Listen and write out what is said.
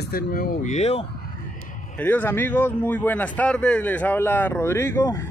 Este nuevo video. Queridos amigos, muy buenas tardes, les habla Rodrigo.